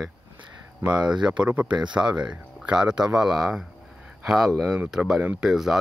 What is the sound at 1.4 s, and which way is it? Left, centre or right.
Speech, centre.